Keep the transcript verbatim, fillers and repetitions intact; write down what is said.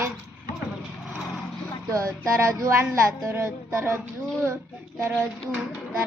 तराजू आणला. तर तराजू तराजू.